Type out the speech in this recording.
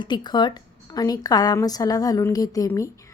तिखट आणि काळा मसाला घालून घेते मी.